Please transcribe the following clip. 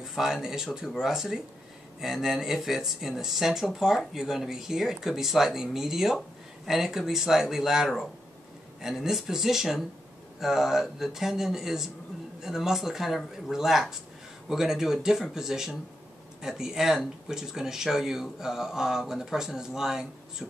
Find the ischial tuberosity, and then if it's in the central part, you're going to be here. It could be slightly medial, and it could be slightly lateral. And in this position, the tendon is, and the muscle is kind of relaxed. We're going to do a different position at the end, which is going to show you when the person is lying supine.